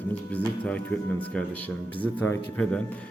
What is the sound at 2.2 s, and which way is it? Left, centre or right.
Speech, centre.